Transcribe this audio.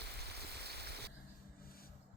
(no speech)